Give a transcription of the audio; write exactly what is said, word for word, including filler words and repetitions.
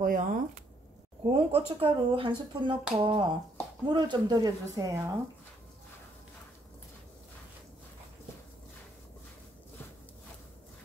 고운 고춧가루 한 스푼 넣고 물을 좀 들여주세요.